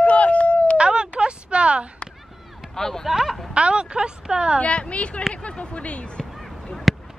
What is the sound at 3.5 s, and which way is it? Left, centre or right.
Speech, right.